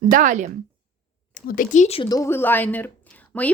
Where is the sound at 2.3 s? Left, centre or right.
Left.